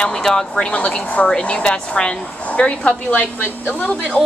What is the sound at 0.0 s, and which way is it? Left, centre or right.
A woman's voice, centre.